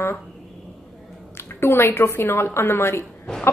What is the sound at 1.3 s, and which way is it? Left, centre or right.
A woman's voice, left.